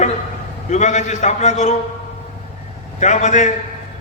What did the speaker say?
विभागाची स्थापना करू. त्यामध्ये.